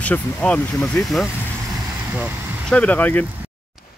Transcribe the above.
Schiffen. Ordentlich, wie man sieht, ne? Ja. Schnell wieder reingehen.